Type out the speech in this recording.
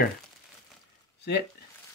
Sit.